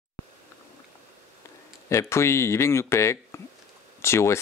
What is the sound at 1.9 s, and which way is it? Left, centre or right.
Speech, left.